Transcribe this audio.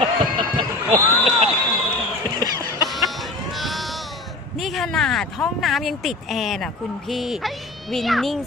นี่ขนาดห้องน้ำยังติดแอร์น่ะคุณพี่ วินนิ่ง